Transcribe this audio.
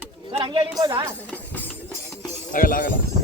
Sir, ಹಂಗೆ ಎಳಿಬೋದಾ? ಆಗಲ್ಲ, ಆಗಲ್ಲ.